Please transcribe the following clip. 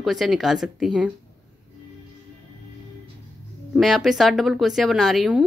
Crochet निकाल सकती हैं। मैं यहाँ पे 7 डबल क्रोशिया बना रही हूँ।